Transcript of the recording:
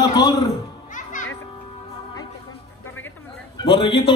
Por Borreguito.